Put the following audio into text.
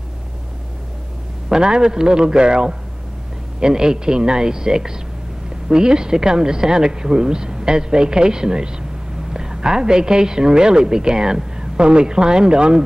When I was a little girl in 1896, we used to come to Santa Cruz as vacationers. Our vacation really began when we climbed on